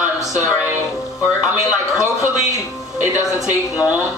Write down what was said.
So, I mean, like, hopefully it doesn't take long.